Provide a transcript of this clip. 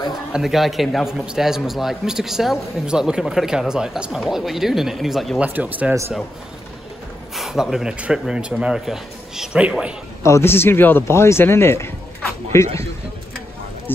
And the guy came down from upstairs and was like, Mr. Cassell? And he was like looking at my credit card. I was like, that's my wallet, what are you doing in it? And he was like, you left it upstairs, so that would have been a trip ruined to America straight away. Oh, this is going to be all the boys then, isn't it?